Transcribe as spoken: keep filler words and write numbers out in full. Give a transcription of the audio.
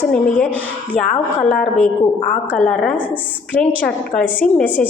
ನಿಮಗೆ ಯಾವ ಕಲರ್ ಬೇಕು ಆ ಕಲರ ಸ್ಕ್ರೀನ್ಶಾಟ್ ಕಳಿಸಿ ಮೆಸೇಜ್.